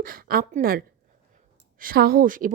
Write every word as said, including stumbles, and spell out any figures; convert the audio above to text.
আপনার সাহস এবং।